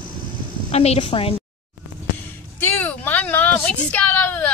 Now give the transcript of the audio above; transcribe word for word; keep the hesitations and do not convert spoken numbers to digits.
I made a friend. Dude, my mom, we just got out of the